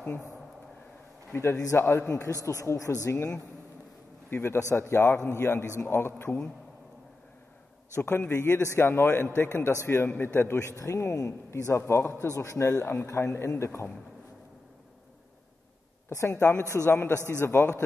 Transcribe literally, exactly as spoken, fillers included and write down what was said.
Wieder diese alten Christusrufe singen, wie wir das seit Jahren hier an diesem Ort tun, so können wir jedes Jahr neu entdecken, dass wir mit der Durchdringung dieser Worte so schnell an kein Ende kommen. Das hängt damit zusammen, dass diese Worte